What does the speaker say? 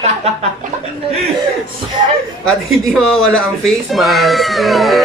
At hindi mawawala ang face mask.